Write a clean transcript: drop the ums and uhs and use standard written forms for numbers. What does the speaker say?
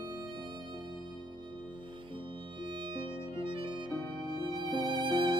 (no speech)